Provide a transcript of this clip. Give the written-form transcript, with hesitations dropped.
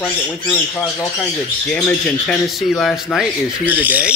Front that went through and caused all kinds of damage in Tennessee last night is here today.